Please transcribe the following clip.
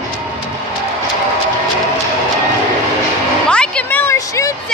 Micah Miller shoots.